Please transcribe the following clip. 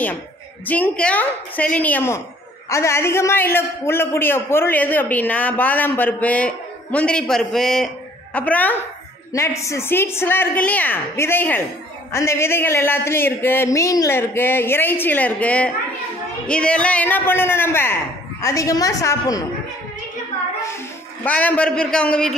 ஜிங்கும் செலினியமும் அது அதிகமாக இல்லை உள்ளக்கூடிய பொருள் எது அப்படின்னா பாதாம் பருப்பு, முந்திரி பருப்பு, அப்புறம் நட்ஸ், சீட்ஸ்லாம் இருக்கு இல்லையா, விதைகள், அந்த விதைகள் எல்லாத்துலேயும் இருக்குது, மீனில் இருக்குது, இறைச்சியில் இருக்குது. இதெல்லாம் என்ன பண்ணணும், நம்ம அதிகமாக சாப்பிட்ணும். பாதாம் பருப்பு இருக்கா உங்கள் வீட்டில்?